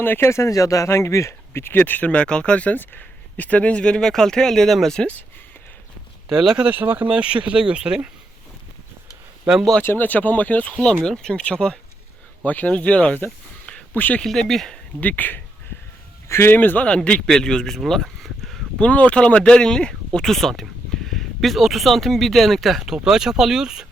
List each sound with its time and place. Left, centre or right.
0.0 s speech: left
0.3 s speech: left
2.0 s speech: centre
6.3 s speech: centre
6.7 s speech: right
7.1 s speech: centre
9.8 s speech: left
11.0 s speech: centre
12.5 s speech: left
14.2 s speech: centre
15.0 s speech: left
16.3 s speech: left
16.6 s speech: left; by 18.6 s centre
18.8 s speech: left; by 23.8 s centre